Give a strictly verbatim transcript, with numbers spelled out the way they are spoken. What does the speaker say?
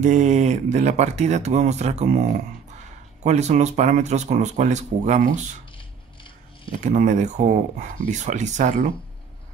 De, de la partida te voy a mostrar cómo, cuáles son los parámetros con los cuales jugamos, ya que no me dejó visualizarlo.